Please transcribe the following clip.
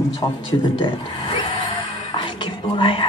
Talk to the dead. I give all I have.